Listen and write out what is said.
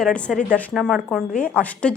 ಎರಡು ಸರಿ ದರ್ಶನ ಮಾಡ್ಕೊಂಡ್ವಿ. ಅಷ್ಟು.